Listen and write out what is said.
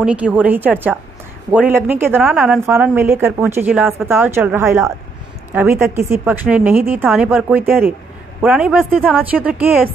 होने की हो रही चर्चा। गोली लगने के दौरान आनन फानन में लेकर पहुंचे जिला अस्पताल, चल रहा इलाज। अभी तक किसी पक्ष ने नहीं दी थाने पर कोई तहरीर। पुरानी बस्ती थाना क्षेत्र के।